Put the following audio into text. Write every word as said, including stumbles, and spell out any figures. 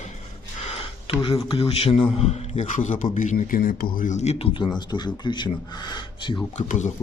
Тоже включено, якщо запобіжники не погоріли. І тут у нас теж включено. Всі губки.